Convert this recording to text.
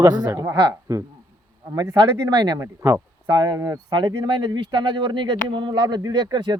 कशासाठी? हा, म्हणजे 3.5 महिन्यामध्ये. हो. 3.5 महिन्यात 20 टनाच्या वर निघत नाही, म्हणून आपलं 1.5 एकर शेत.